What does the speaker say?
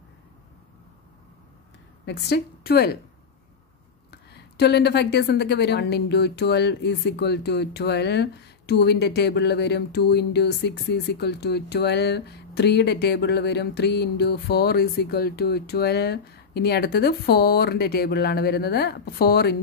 Next 12. 12-ന്റെ factors എന്തൊക്കെ വരും? 1 into 12 is equal to 12. 2-വിന്റെ ടേബിളിൽ വരും 2 into 6 is equal to 12. 3യുടെ ടേബിളിൽ വരും 3 into 4 is equal to 12. ഇനി അടുത്തത് 4-ന്റെ ടേബിളിലാണ് വരുന്നത്. അപ്പോൾ 4.